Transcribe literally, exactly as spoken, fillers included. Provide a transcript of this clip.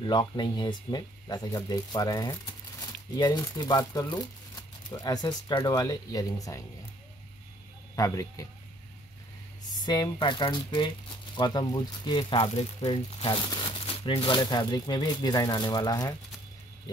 Lock नहीं है इसमें, जैसा कि आप देख पा रहे हैं। इयररिंग्स की बात कर लूँ तो ऐसे स्टड वाले इयररिंग्स आएंगे फैब्रिक के। सेम पैटर्न पे गौतम बुद्ध के fabric print print वाले फैब्रिक में भी एक डिज़ाइन आने वाला है।